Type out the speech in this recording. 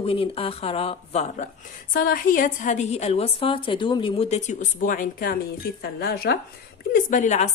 آخر ضار. صلاحية هذه الوصفة تدوم لمدة أسبوع كامل في الثلاجة. بالنسبة للعصير.